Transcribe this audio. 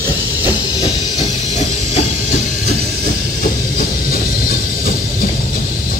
(no speech)